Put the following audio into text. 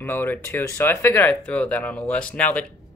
Motor 2, so I figured I'd throw that on the list. Now, the